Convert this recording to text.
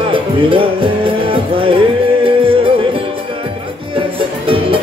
Vida leva eu.